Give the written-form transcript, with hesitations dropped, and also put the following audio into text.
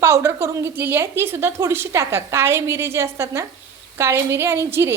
Powder करून घेतलेली आहे, ती सुद्धा थोडीशी टाका. काळे मिरे जे असतात ना, काळे मिरे आणि जिरे.